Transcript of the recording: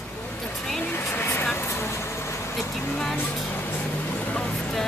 The training should start from the demand of the